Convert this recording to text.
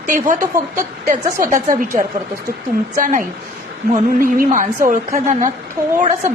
तेव्हा तो फक्त त्याचा स्वतःचा विचार करत असतो, तुमचा नाही. म्हणून नेहमी माणसं ओळखताना थोडंसं.